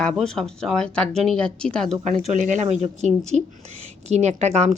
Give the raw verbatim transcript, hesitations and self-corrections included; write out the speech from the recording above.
যাবো, সব সবাই চারজনই যাচ্ছি। তার দোকানে চলে গেলাম, এই যে কিনছি, কিনে একটা গামছা।